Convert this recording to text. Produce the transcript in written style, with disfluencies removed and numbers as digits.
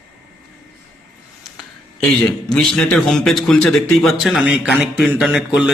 এই যে উইশনেটের home page খুলছে, দেখতেই পাচ্ছেন। আমি connect to internet করলে